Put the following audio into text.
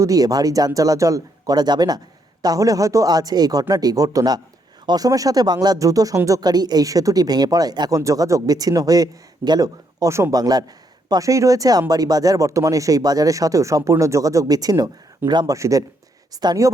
দিয়ে ভারী যান চলাচল করা যাবে না, তাহলে হয়তো আজ এই ঘটনাটি ঘটত না। অসমের সাথে বাংলা দ্রুত সংযোগকারী এই সেতুটি ভেঙে পড়ায় এখন যোগাযোগ বিচ্ছিন্ন হয়ে গেল অসম বাংলার। পাশেই রয়েছে আমবাড়ি বাজার। বর্তমানে সেই বাজারের সাথেও সম্পূর্ণ যোগাযোগ বিচ্ছিন্ন গ্রামবাসীদের। স্থানীয়।